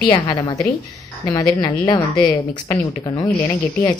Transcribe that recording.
ஆகாத மாதிரி இந்த மாதிரி நல்லா வந்து மிக்ஸ் பண்ணி விட்டுக்கணும். இல்லைன்னா கெட்டியாச்சு.